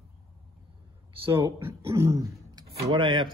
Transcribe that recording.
So what I have